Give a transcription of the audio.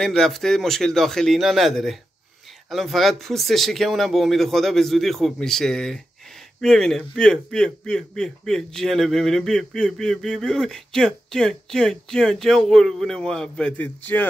این رفته، مشکل داخلی اینا نداره. الان فقط پوستشه که اونم به امید خدا به زودی خوب می‌شه. بیا ببینم، بیا بیا بیا بیا بیا جانه ببینم، بیا بیا بیا بیا بیا، جان جان جان جان جان، قربون محبتت جان.